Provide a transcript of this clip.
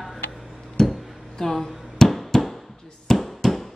Gonna just.